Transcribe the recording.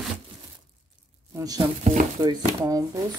Um shampoo, dois combos.